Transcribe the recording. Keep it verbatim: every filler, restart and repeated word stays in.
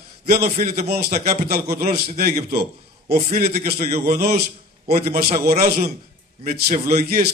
Δεν οφείλεται μόνο στα capital control στην Αίγυπτο. Οφείλεται και στο γεγονός ότι μας αγοράζουν με τις ευλογίες.